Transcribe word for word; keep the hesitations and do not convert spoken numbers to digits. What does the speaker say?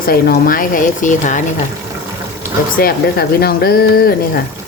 ใส่หน่อไม้ค่ะ FC ขานี่ค่ะ แซ่บๆเด้อค่ะพี่น้องเด้อนี่ค่ะ